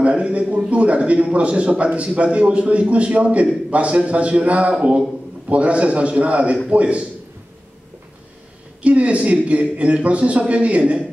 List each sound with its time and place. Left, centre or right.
0.0 s speech: right
8.8 s speech: right
10.8 s a woman's voice: right